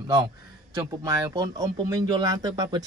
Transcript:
ម្ដងចុងពុកម៉ែបងប្អូនអ៊ំពូមីងយកឡានទៅបាទ។